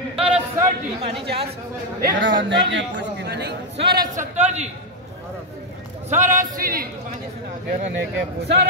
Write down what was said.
सारा 60 जी, 170 जी, सारा 70 जी, सारा 80 जी, सारा।